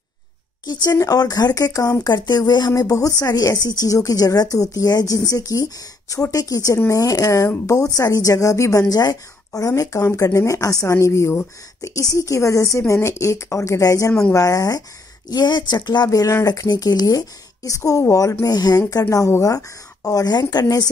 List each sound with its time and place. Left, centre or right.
0.9 s a woman's voice: left
2.0 s a woman's voice: left
15.2 s speech: left
16.1 s a woman's voice: left
16.6 s a woman's voice: left
18.4 s speech: left
18.9 s a woman's voice: left